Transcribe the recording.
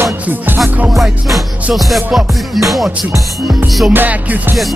1, 2. I come right through, so step up if you want to. So mad kids, guess.